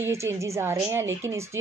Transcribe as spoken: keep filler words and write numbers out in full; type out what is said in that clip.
ये चेंजेस आ रहे हैं, लेकिन इस।